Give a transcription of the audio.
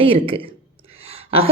இருக்குது.